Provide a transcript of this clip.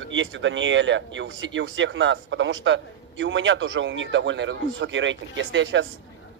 Есть у Даниэля и у всех нас, потому что и у меня тоже у них довольно высокий рейтинг. Если я сейчас